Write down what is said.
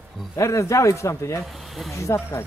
Ernest, działaj przy tamty, nie? Musisz zatkać.